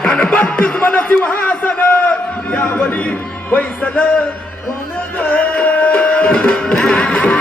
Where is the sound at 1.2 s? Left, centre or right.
Left.